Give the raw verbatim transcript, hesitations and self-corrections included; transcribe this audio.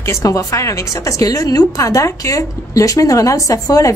Qu'est-ce qu'on va faire avec ça? Parce que là, nous, pendant que le chemin neuronal s'affole.